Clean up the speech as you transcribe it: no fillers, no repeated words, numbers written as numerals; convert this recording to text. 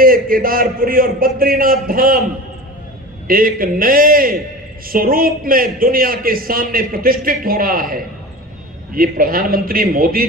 केदारपुरी और बद्रीनाथ धाम एक नए स्वरूप में दुनिया के सामने प्रतिष्ठित हो रहा है। ये प्रधानमंत्री मोदी